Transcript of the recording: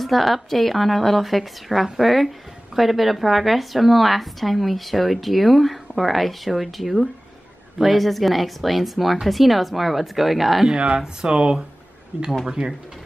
The update on our little fixer-upper. Quite a bit of progress from the last time we showed you, or I showed you. Blaze is going to explain some more because he knows more what's going on. Yeah, so you can come over here.